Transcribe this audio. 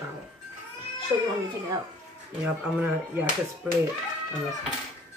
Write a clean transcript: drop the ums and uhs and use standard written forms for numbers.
Out. So you want me to take it out? Yep, I'm gonna, yeah, I could split.